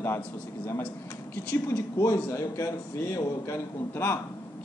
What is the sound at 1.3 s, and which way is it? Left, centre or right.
Speech, left.